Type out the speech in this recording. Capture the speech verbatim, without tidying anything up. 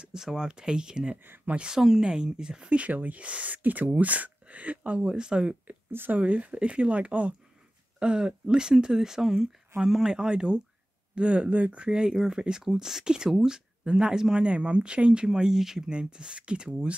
So I've taken it. My song name is officially Skittles. I was so so if if you're like, oh, uh, listen to this song by my idol, the the creator of it is called Skittles, then that is my name. I'm changing my YouTube name to Skittles.